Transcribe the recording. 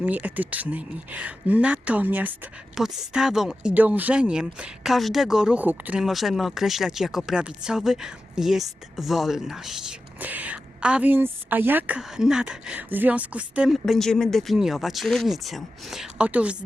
Etycznymi. Natomiast podstawą i dążeniem każdego ruchu, który możemy określać jako prawicowy, jest wolność. A więc, a jak w związku z tym będziemy definiować lewicę? Otóż